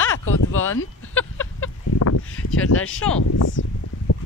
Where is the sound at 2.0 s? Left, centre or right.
Left.